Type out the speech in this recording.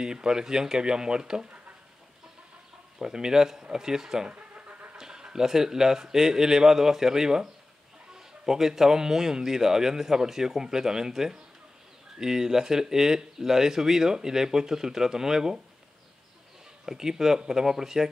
Y parecían que habían muerto. Pues mirad, así están. Las he elevado hacia arriba porque estaban muy hundidas, habían desaparecido completamente. Y las he subido y le he puesto sustrato nuevo. Aquí podemos apreciar.